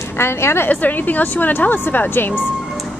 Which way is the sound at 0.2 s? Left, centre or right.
Left.